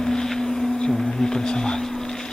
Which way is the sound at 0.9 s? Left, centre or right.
Centre.